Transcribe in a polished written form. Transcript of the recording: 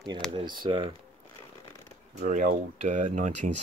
You know, there's very old 19.